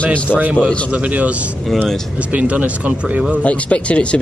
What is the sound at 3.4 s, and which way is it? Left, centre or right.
Speech, left.